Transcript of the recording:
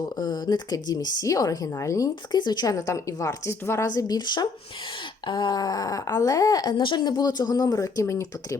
Нитки DMC, оригінальні нитки, звичайно, там і вартість в два рази більша. Але, на жаль, не було цього номеру, який мені потрібен.